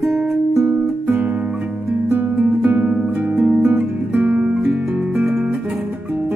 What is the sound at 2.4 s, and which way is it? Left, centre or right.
Music, centre.